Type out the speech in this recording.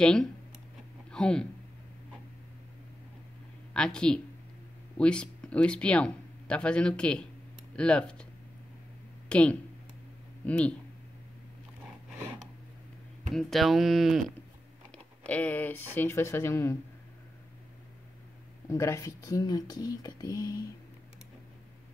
Quem? Whom. Aqui, o espião tá fazendo o quê? Loved. Quem? Me. Então, se a gente fosse fazer um grafiquinho aqui, cadê?